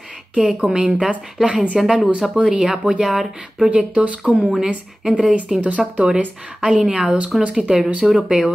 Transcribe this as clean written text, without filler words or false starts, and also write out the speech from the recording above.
Que comentas, la agencia andaluza podría apoyar proyectos comunes entre distintos actores alineados con los criterios europeos.